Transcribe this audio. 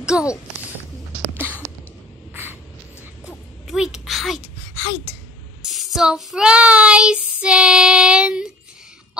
Go. Quick, hide, hide. Surprise!